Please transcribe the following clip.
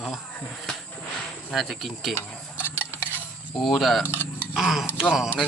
น่าจะกินเก่ง โอ้แต่ ช่วง